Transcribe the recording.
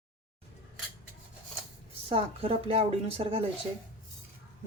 साखर आपल्या आवडीनुसार घालायची.